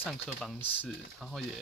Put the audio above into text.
上课方式，然后也。